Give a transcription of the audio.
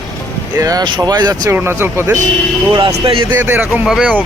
এরা সবাই যাচ্ছে অরুণাচল প্রদেশ। তো রাস্তায় যেতে যেতে এরকমভাবে।